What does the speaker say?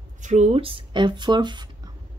Fruits, F for